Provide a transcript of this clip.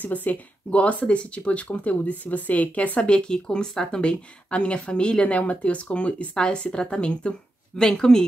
Se você gosta desse tipo de conteúdo e se você quer saber aqui como está também a minha família, né, o Matheus, como está esse tratamento, vem comigo!